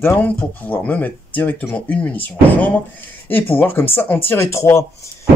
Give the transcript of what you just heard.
Down pour pouvoir me mettre directement une munition en chambre et pouvoir comme ça en tirer 3.